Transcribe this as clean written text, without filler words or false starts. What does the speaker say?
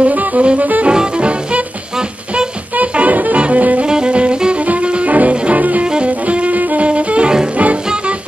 (no speech)